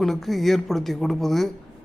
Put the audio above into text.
உங்களுக்கு ஏற்படுத்தி கொடுப்பது.